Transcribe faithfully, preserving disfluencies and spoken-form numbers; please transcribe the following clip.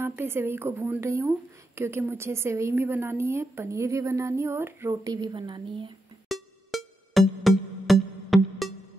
यहाँ पे सेवई को भून रही हूँ क्योंकि मुझे सेवई भी बनानी है, पनीर भी बनानी है और रोटी भी बनानी है।